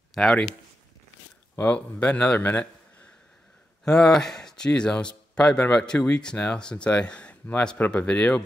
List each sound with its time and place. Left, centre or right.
0.1 s speech: centre
1.6 s speech: centre
3.8 s speech: centre